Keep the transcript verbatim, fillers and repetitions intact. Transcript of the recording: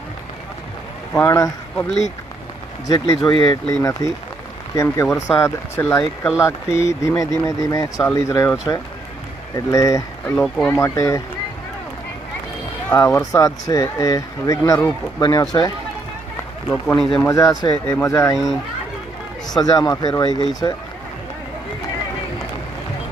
પણ પબ્લિક જેટલી જોઈએ એટલી નથી, કેમ કે વરસાદ છેલ્લા એક કલાકથી ધીમે ધીમે ધીમે ચાલી જ રહ્યો છે. એટલે લોકો માટે આ વરસાદ છે એ વિઘ્નરૂપ બન્યો છે. લોકોની જે મજા છે એ મજા અહીં સજામાં ફેરવાઈ ગઈ છે.